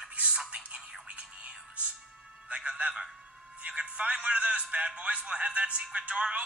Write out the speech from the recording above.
Be something in here we can use. Like a lever. If you can find one of those bad boys, we'll have that secret door open.